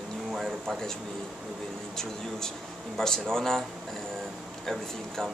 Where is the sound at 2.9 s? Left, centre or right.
Centre.